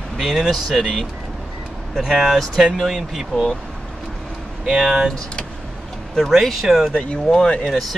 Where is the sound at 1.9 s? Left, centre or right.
Centre.